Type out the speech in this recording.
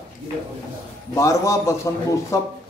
12वां बसंतोत्सव।